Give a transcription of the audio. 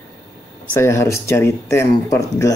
Saya harus cari tempered glass.